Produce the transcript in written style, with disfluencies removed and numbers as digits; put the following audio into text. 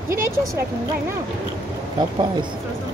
Direitinho, será que não vai, não? Capaz.